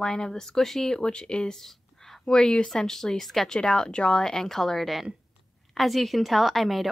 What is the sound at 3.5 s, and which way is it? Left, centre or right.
A woman's voice, centre.